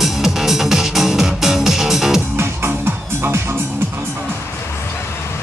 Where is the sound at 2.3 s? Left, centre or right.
Right.